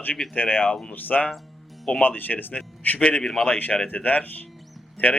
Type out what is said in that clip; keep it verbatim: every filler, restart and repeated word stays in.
Acı bir tereyağı alınırsa o mal içerisinde şüpheli bir mala işaret eder.